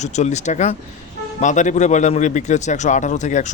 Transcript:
140 টাকা। মাদারীপুরে ব্রয়লার মুরগি বিক্রি হচ্ছে 118 থেকে 100।